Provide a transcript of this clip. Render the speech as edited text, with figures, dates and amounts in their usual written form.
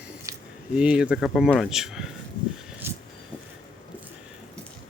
І є така помаранчева.